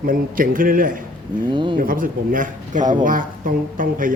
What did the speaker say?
มันเจ๋งขึ้นเรื่อยๆในความรู้สึกผมนะ ก็ถือว่าต้องพยายาม